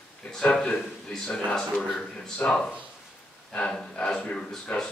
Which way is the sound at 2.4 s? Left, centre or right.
Left.